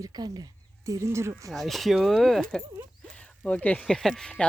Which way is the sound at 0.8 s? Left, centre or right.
Right.